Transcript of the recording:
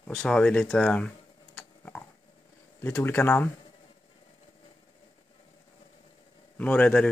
Och så har vi lite, ja, lite olika namn. Några är där.